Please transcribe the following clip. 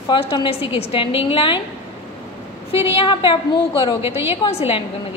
First हमने सीखी standing line, फिर यहाँ पे आप मूव करोगे तो ये कौन सी लाइन बन गई?